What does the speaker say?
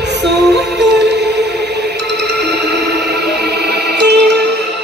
(no speech)